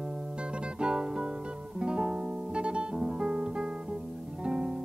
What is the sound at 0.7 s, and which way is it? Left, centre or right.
Music, centre.